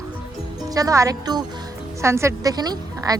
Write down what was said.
চলো আর একটু সানসেট দেখে নিই। আর।